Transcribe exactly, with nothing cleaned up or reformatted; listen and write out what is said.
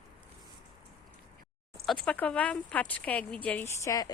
Odpakowałam paczkę, jak widzieliście.